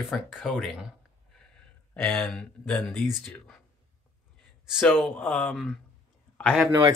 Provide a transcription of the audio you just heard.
Different coating and than these do. So I have no